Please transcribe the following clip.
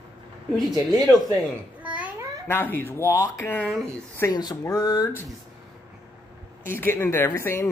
He was just a little thing. Now he's walking, he's saying some words, he's getting into everything.